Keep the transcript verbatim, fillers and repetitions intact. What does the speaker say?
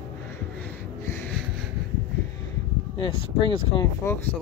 Yeah, spring is coming, folks.